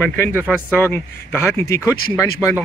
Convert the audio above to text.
Man könnte fast sagen, da hatten die Kutschen manchmal noch